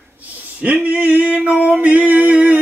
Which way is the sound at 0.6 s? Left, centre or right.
Right.